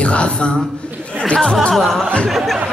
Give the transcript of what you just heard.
Ravins, des trottoirs.